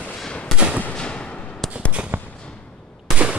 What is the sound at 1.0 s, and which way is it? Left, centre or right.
Fireworks, left.